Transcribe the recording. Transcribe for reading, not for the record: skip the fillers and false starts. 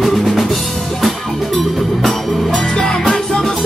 Let's go, Mike's on the